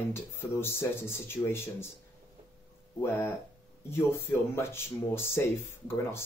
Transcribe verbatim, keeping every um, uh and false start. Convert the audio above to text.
For those certain situations where you'll feel much more safe going off.